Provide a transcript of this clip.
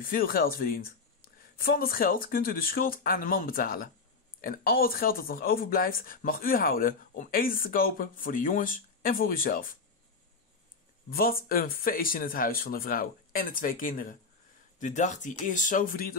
Veel geld verdiend. Van dat geld kunt u de schuld aan de man betalen. En al het geld dat nog overblijft mag u houden om eten te kopen voor de jongens en voor uzelf. Wat een feest in het huis van de vrouw en de twee kinderen. De dag die eerst zo verdrietig